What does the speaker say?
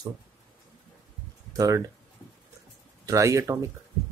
Third, triatomic.